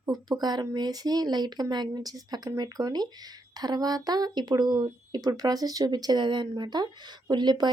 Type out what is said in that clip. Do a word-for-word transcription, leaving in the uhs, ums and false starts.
ఉప్పు కారం వేసి లైట్గా మ్యాగ్నేట్ చేసి పక్కన పెట్టుకొని తర్వాత ఇప్పుడు ఇప్పుడు ప్రాసెస్ చూపించేది అదే అనమాట. ఉల్లిపాయ.